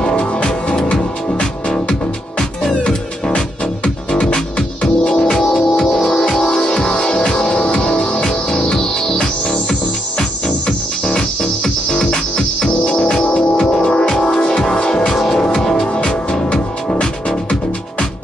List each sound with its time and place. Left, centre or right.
0.1 s music: left
3.3 s music: left
5.4 s music: centre
6.7 s music: left; by 15.9 s centre
16.4 s music: left